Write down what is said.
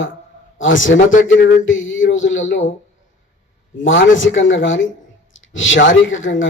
ఆ శ్రమ తగ్గినటువంటి ఈ రోజులలో మానసికంగా కానీ శారీరకంగా.